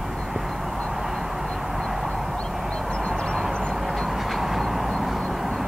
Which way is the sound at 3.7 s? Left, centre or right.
Centre.